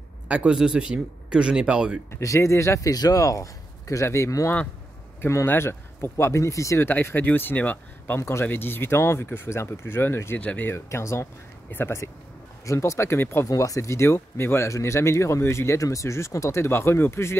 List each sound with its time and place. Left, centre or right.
0.3 s speech: centre
2.0 s speech: left
2.9 s speech: left
5.5 s speech: left
6.9 s speech: left
8.2 s speech: left
10.4 s speech: centre
10.7 s speech: left
13.5 s speech: left